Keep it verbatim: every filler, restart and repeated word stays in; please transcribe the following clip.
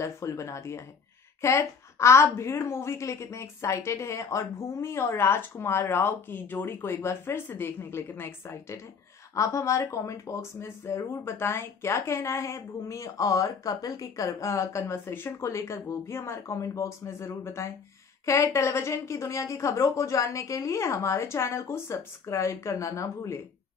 Colourful बना दिया है। खैर, आप भीड़ मूवी के लिए कितने एक्साइटेड हैं और भूमि और राजकुमार राव की जोड़ी को एक बार फिर से देखने के लिए कितने एक्साइटेड हैं, आप हमारे कमेंट बॉक्स में जरूर बताएं। क्या कहना है भूमि और कपिल के कन्वर्सेशन को लेकर, वो भी हमारे कमेंट बॉक्स में जरूर बताएं। खैर, टेलीविजन की दुनिया की खबरों को जानने के लिए हमारे चैनल को सब्सक्राइब करना ना भूलें।